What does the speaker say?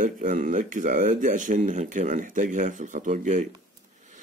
هنركز على دي عشان هنحتاجها في الخطوة الجاية.